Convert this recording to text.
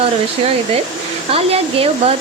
ஒரு விஷயம் இது. Alia gave birth.